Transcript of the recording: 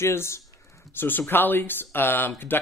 So some colleagues conducted